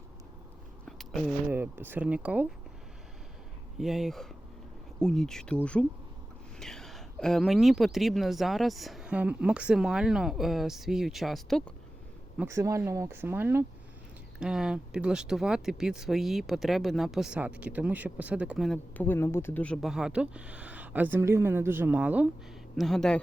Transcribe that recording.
Сорняков. Я їх уничтожу. Мені потрібно зараз максимально свій участок, максимально-максимально підлаштувати під свої потреби на посадки, тому що посадок у мене повинно бути дуже багато, а землі в мене дуже мало. Нагадаю,